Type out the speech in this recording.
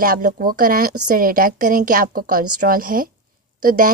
आप लोग वो कराएं, उससे डिटेक्ट करें कि आपको कोलेस्ट्रॉल है। तो then.